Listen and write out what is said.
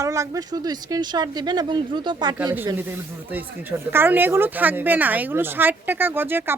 ভালো লাগবে শুধু স্ক্রিনশট দিবেন এবং দ্রুত পাঠিয়ে দিবেন, নিতে গেলে দ্রুত স্ক্রিনশট, কারণ এগুলো থাকবে না। এগুলো 60 টাকা গজের।